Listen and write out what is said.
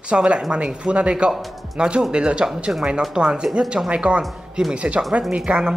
So với lại màn hình Full HD cộng. Nói chung để lựa chọn một chiếc máy nó toàn diện nhất trong hai con thì mình sẽ chọn Redmi K50.